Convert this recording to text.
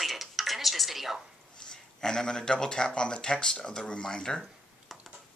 Finish this video. And I'm going to double tap on the text of the reminder.